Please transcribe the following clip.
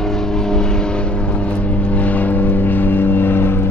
(no speech)